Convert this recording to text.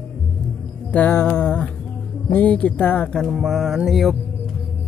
Ini kita akan meniup.